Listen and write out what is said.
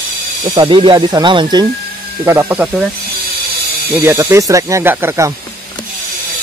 Terus tadi dia di sana mancing juga dapat satu guys. Ini dia, tapi strike-nya nggak kerekam.